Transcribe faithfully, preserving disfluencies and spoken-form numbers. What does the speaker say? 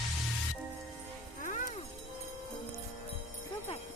Super.